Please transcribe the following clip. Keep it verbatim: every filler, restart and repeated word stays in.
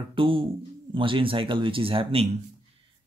Two machine cycle which is happening.